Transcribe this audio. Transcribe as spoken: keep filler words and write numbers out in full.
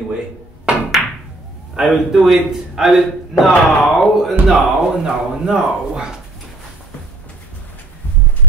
Anyway. I will do it. I will. No, no, no, no.